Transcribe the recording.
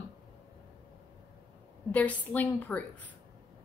They're sling proof.